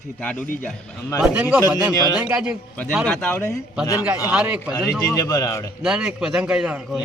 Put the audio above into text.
ઢાઢ ઉડી જાય. ભજન કો, ભજન, ભજન ગાજે. ભજન ગાતા આવડે છે? ભજન ગાય હારું, એક ભજન તો હરિજીન જબર આવડે. ના, ના, એક ભજન ગાઈ નાખો.